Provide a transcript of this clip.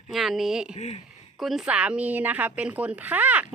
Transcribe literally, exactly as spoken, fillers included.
งานนี้ คุณสามีนะคะ เป็นคนพาก